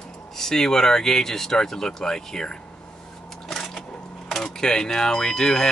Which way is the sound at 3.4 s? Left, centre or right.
Centre.